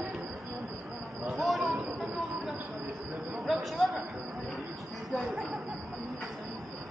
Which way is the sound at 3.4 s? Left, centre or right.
Centre.